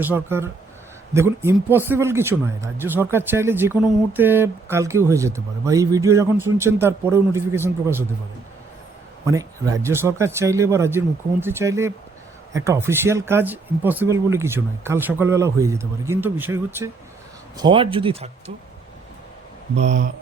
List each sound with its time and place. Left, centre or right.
0.0 s speech: centre
9.2 s speech: centre